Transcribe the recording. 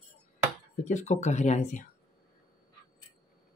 Видите, сколько грязи.